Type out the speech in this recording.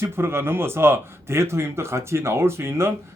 10%가 넘어서 대통령도 같이 나올 수 있는.